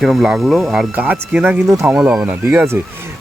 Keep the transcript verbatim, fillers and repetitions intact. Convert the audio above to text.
কিরম লাগলো। আর গাছ কেনা কিন্তু থামালে হবে না, ঠিক আছে।